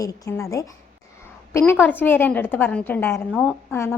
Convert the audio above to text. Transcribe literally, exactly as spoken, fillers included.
ഇരിക്കുന്നത്. പിന്നെ കുറച്ച് പേര് എന്റെ അടുത്ത് പറഞ്ഞിട്ടുണ്ടായിരുന്നു.